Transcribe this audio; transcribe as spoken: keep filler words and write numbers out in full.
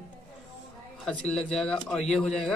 हासिल लग जाएगा और ये हो जाएगा।